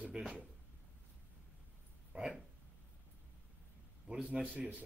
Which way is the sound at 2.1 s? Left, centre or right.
Right.